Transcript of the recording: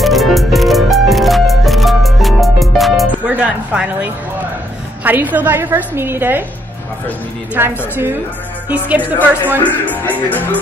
We're done, finally. How do you feel about your first media day? My first media day. Times two. He skipped the first one.